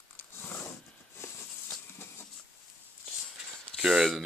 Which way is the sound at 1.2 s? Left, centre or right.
Left.